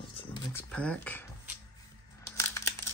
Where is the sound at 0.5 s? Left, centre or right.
Centre.